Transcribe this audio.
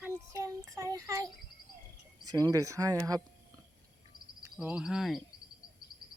อันเสียงใครให้ เสียงเด็กให้ครับ ร้องไห้